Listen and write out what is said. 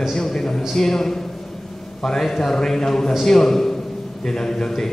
Que nos hicieron para esta reinauguración de la biblioteca.